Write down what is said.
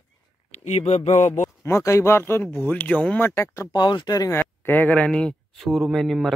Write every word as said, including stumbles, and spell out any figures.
ये ब, ब, ब, मैं कई बार तो भूल जाऊं मैं tractor power steering है। क्या करे नहीं शुरू में नहीं मर।